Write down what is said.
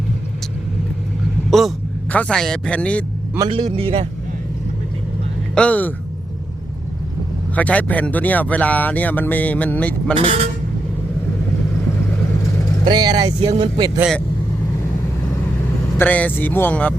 เออเขาใส่ไอ้แผ่นนี้มันลื่นดีนะ เออ เขาใช้แผ่นตัวเนี้ย เวลาเนี่ยมันไม่ แตรอะไรเสียงเหมือนเป็ดแท้ แตรสีม่วงครับ